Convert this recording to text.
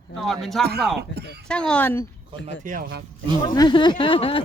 ตอนเป็นช่างเปล่า ช่างอ่อน คนมาเที่ยวครับ